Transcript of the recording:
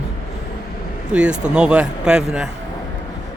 Tu jest to nowe, pewne.